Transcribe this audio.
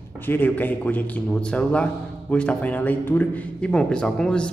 Girei o QR Code aqui no outro celular, vou estar fazendo a leitura. E bom, pessoal, como vocês